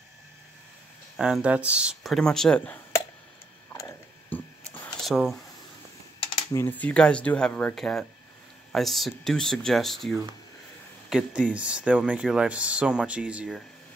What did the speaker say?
And that's pretty much it. So, I mean, if you guys do have a Redcat, I do suggest you get these. They will make your life so much easier.